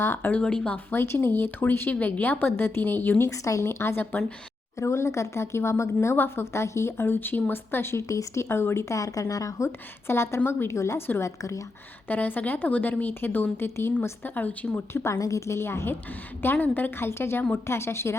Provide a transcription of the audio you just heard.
अळूवडी वाफवायची नाही आहे, थोडीशी वेगळ्या पद्धतीने युनिक स्टाईलने आज आपण रोल न करता किंवा मग न वाफवता ही अळूची मस्त अशी टेस्टी अळूवडी तयार करणार आहोत. चला तर मग व्हिडिओला सुरुवात करूया. तर सगळ्यात अगोदर मी इथे 2 ते 3 मस्त अळूची मोठी पानं घेतलेली आहेत. त्यानंतर खालच्या ज्या मोठ्या अशा शिरा